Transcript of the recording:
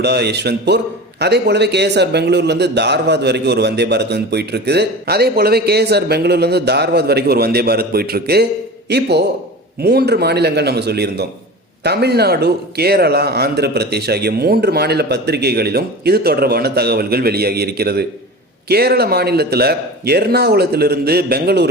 யஷ்வந்த்பூர். அதே போலவே கேஎஸ்ஆர் பெங்களூர்லேருந்து தார்வாத் வரைக்கும் ஒரு வந்தே பாரத் வந்து போயிட்டு இருக்குது. அதே போலவே கேஎஸ்ஆர் பெங்களூர்லேருந்து தார்வாத் வரைக்கும் ஒரு வந்தே பாரத் போயிட்டு இருக்கு. இப்போ 3 மாநிலங்கள் நம்ம சொல்லியிருந்தோம். தமிழ்நாடு, கேரளா, ஆந்திர பிரதேஷ் ஆகிய 3 மாநில பத்திரிகைகளிலும் இது தொடர்பான தகவல்கள் வெளியாகி இருக்கிறது. கேரள மாநிலத்தில் எர்ணாகுளத்திலிருந்து பெங்களூருக்கு